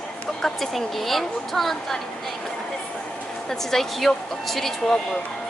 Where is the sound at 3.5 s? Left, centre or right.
Centre.